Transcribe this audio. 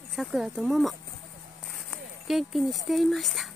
さくらともも元気にしていました。